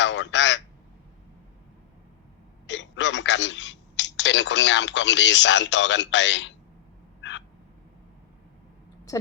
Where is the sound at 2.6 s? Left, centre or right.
Left.